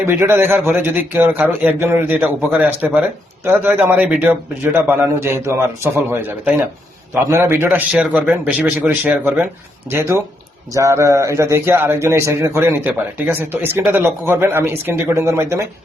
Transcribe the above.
এই ভিডিওটা দেখার পরে যদি কারো একজনের যদি এটা উপকারে আসতে পারে, তাহলে হয়তো আমার এই ভিডিওটা বানানো যেহেতু আমার সফল হয়ে যাবে, তাই না? তো আপনারা ভিডিওটা শেয়ার করবেন, বেশি বেশি করে শেয়ার করবেন, যেহেতু যার এটা দেখিয়ে আরেকজন এই সেটিংটা করে নিতে পারে, ঠিক আছে? তো স্ক্রিনটাতে লক্ষ্য করবেন, আমি স্ক্রিন রেকর্ডিং এর মাধ্যমে।